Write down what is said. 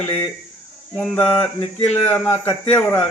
ಮುಂದೆ ನಿಖಿಲನ ಕತ್ತಿಯವರಾಗಲಿ.